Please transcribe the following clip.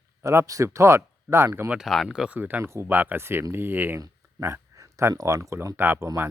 รับสืบทอดด้านกรรมฐานก็คือท่านครูบาเกษมนี่เองนะท่านอ่อนกว่าหลวงตาประมาณ